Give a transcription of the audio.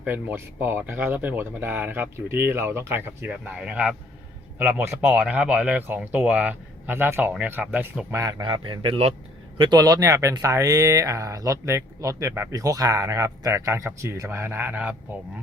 เป็นโหมดสปอร์ตนะครับถ้าเป็นโหมดธรรมดานะครับ อยู่ที่เราต้องการขับขี่แบบไหนนะครับ สำหรับโหมดสปอร์ตนะครับบอกเลยของตัว Mazda 2เนี่ยขับได้สนุกมากนะครับ เห็นเป็นรถ คือตัวรถเนี่ยเป็นไซส์ รถเล็กรถแบบอีโคคาร์นะครับ แต่การขับขี่สมรรถนะนะครับ ผม